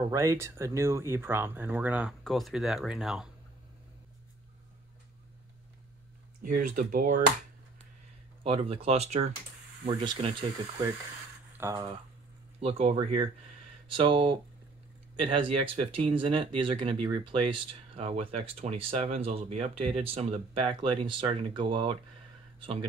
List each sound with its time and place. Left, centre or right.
0.0 s speech: centre
6.6 s speech: right
8.5 s speech: right
11.5 s speech: centre
12.5 s speech: right